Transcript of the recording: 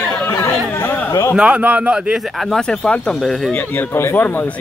No, no, no, dice, no hace falta, hombre, me conformo, dice.